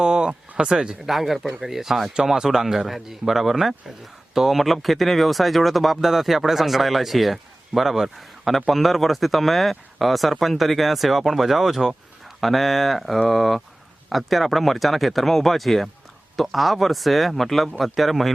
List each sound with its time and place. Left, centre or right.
0.0 s speech: centre
1.1 s speech: centre